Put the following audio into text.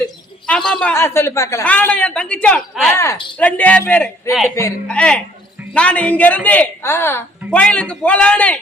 ஆமாமா. சொல்லு பாக்கலாம். நானும் என் தங்கச்சும் ரெண்டே பேரு. ரெண்டு பேரு. நான் இங்க இருந்து கோயிலுக்கு போலான்னு.